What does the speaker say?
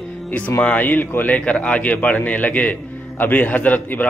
इस्माइल को लेकर आगे बढ़ने लगे। अभी हज़रत।